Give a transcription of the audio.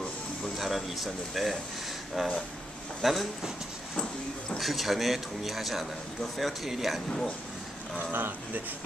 본 사람이 있었는데 나는 그 견해에 동의하지 않아요. 이거 fairy tale이 아니고 아, 근데.